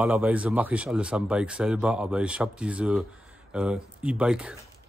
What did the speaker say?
Normalerweise mache ich alles am Bike selber, aber ich habe diese E-Bike.